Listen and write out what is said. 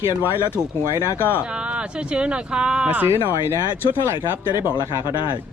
คียนไว้แล้วถูกหวยนะก็ จ้าช่วยซื้อหน่อยค่ะ มาซื้อหน่อยนะ ชุดเท่าไหร่ครับ จะได้บอกราคาเขาได้